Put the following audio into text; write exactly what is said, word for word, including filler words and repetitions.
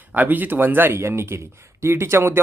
अभिजित वंजारी यांनी केली. टीईटीच्या मुद्द्यावर.